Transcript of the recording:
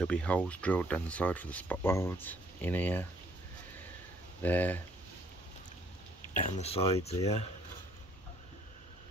There'll be holes drilled down the side for the spot welds, in here, there, down the sides here.